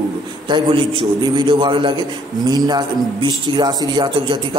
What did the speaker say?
তাই বলি, যদি ভিডিও ভালো লাগে, মীন বৃশ্চিক রাশির জাতক জাতিকা।